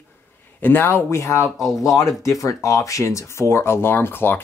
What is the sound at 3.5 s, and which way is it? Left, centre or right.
Speech, left.